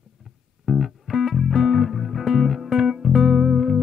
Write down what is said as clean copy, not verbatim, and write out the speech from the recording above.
(no speech)